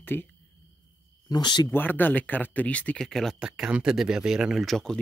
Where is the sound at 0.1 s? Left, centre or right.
Left.